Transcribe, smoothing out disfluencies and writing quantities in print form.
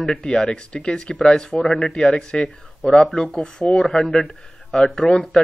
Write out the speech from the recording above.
TRX, ठीक है। इसकी प्राइस 400 TRX है और आप लोग को 400 ट्रोन।